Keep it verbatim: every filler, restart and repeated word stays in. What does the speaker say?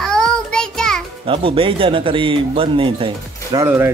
આબુ બે જા, નકર એ બંધ નહીં થાય. રાડો રાડ.